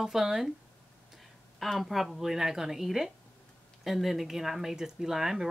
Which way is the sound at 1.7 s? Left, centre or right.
Centre.